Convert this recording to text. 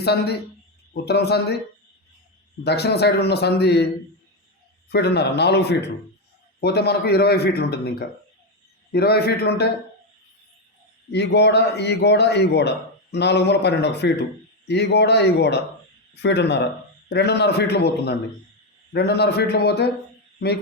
సంధి ఉత్తరం సంధి, దక్షిణ సైడ్ ఉన్న సంధి ఫీటున్నర, 4 ఫీట్లు పోతే మనకు 20 ఫీట్లు ఉంటుంది. ఇంకా 20 ఫీట్లు ఉంటే ఈ గోడ, ఈ గోడ, ఈ గోడ 4 మూల 12 ఒక ఫీటు, ఈ గోడ, ఈ గోడ ఫీటున్నర, 2.5 ఫీట్లు పోతుందండి. 2.5 ఫీట్లు పోతే మీకు.